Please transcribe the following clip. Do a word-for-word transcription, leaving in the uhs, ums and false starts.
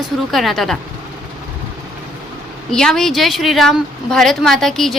सुरू करण्यात आला. यावेळी जय श्रीराम, भारत माता की जय.